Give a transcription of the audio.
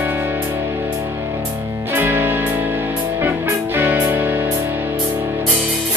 (no speech)